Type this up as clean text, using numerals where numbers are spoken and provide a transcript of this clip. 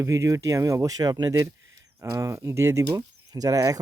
ভিডিওটি আমি অবশ্যই আপনাদের দিয়ে দিব। যারা এখন।